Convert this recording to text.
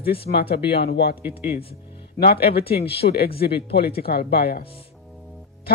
This matter beyond what it is. Not everything should exhibit political bias.